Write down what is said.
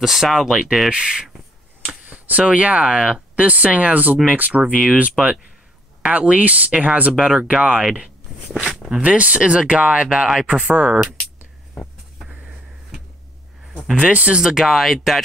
the satellite dish. So yeah, this thing has mixed reviews, but at least it has a better guide. This is a guide that I prefer. This is the guide that